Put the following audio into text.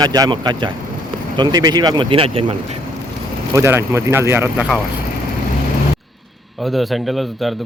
যায়, মক্কাত যায়, তন্তে বেশিরভাগ মদিনাত যায় মানুষ। ও দাঁড়ান, মদিনা জিয়ারত দেখা হয়। ও তো স্যান্ডেল জুতার।